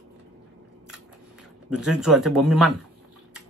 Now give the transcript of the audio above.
ເປັນຊິ້ນສ່ວນທີ່ບໍ່ມີມັນ.